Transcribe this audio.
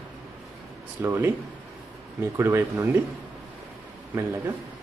Slowly మీ కుడివైపు నుండి మెల్లగా.